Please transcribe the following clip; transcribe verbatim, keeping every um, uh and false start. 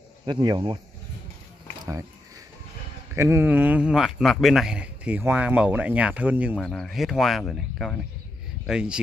Rất nhiều luôn. Đấy. Cái loạt loạt bên này, này thì hoa màu lại nhạt hơn nhưng mà là hết hoa rồi này các bác này. Đây chỉ.